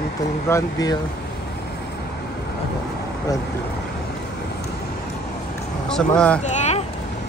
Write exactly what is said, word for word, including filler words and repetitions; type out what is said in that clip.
Dito yung Granville. Ano, Granville. Oh, sa mga There.